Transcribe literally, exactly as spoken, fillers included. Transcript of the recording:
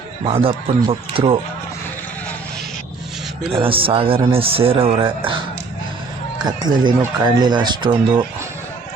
ಮಾದಪ್ಪನ ಭಕ್ತರು ಎಲ್ಲ ಸಾಗರನೇ ಸೇರವ್ರೆ. ಕತ್ಲಲ್ಲಿ ಏನೂ ಕಾಣಲಿಲ್ಲ ಅಷ್ಟೊಂದು.